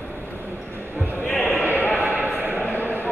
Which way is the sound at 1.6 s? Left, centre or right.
Left.